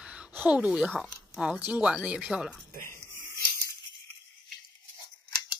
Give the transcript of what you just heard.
厚度也好，哦，金管子也漂亮。对。